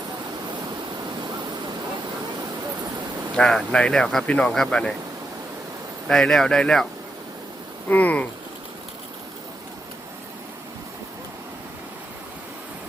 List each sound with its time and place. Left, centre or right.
3.3 s speech: centre
6.1 s speech: centre
7.9 s a sound: left